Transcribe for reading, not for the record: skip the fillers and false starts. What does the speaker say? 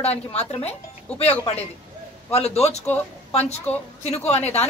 మాత్రమే ఉపయోగపడేది. వాళ్ళు దోచుకో, పంచుకో, తినుకో అనే దాని.